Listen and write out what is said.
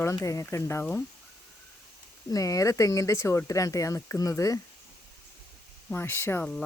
തേങ്ങയൊക്കെ ഉണ്ടാവും. നേരെ തെങ്ങിന്റെ ചുവട്ടിലാണ് ഞാൻ നിൽക്കുന്നത്. മാഷാ അല്ലാ.